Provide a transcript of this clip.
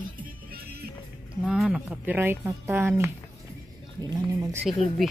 Na, naka-copyright na tani. Di na ni magsilbi.